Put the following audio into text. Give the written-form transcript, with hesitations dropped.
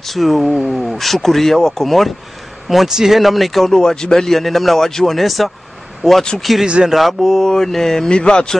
Tsu shukuriya wa Komori. Montsi he namna ikao ndo wadjibaliya, ne namna wadjionesa, watsukiri ze ndrabo, ne mipvatso,